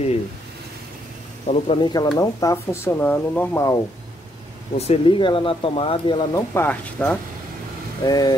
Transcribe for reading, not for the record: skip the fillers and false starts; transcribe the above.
Falou pra mim que ela não tá funcionando normal. Você liga ela na tomada e ela não parte, tá?